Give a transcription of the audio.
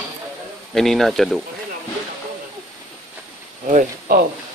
ไอ้นี่น่าจะดุ เฮ้ยโอ้